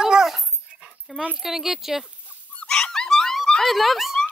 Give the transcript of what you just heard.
Your mom's going to get you. Hi, loves.